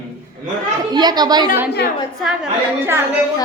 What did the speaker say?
एका बाईला आणते. सागरला.